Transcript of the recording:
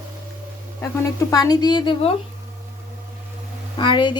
এখন একটু পানি দিয়ে দেব। আর এই